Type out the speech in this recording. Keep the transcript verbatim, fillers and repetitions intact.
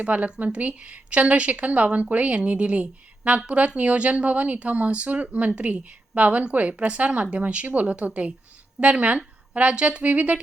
पालकमंत्री चंद्रशेखर बावनकुळे यांनी दिली. नागपुरात नियोजन भवन इथं महसूल मंत्री बावनकुळे प्रसारमाध्यमांशी बोलत होते. दरम्यान, राज्यात विविध.